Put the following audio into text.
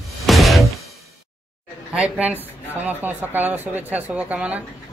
High friends, ସମସ୍ତଙ୍କୁ ସକାଳର ଶୁଭେଚ୍ଛା, ଶୁଭକାମନା।